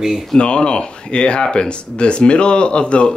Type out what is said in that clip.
Me. No, no, it happens. This middle of the